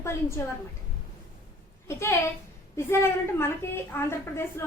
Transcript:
పరిపాలించేవారు అన్నమాట. అయితే విజయనగరం అంటే మనకి ఆంధ్రప్రదేశ్లో.